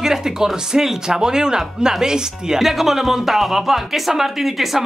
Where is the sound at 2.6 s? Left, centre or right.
Centre.